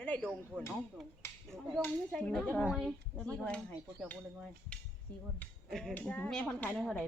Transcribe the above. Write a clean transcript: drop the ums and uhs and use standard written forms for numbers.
ในดงพุ่น ดงอยู่ใส่ ได้จักหน่วย สี่หน่วยให้พวกเจ้าคนละหน่วยสี่คน แม่พันขายหน่วยเท่าไหร่